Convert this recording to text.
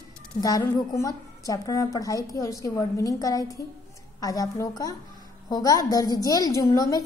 दारुल हुकूमत चैप्टर में पढ़ाई थी और इसकी वर्ड मीनिंग कराई थी। आज आप लोगों का होगा दर्ज ज़ैल जुमलों में।